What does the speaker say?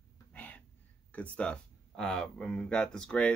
Man, good stuff. And we've got this gray.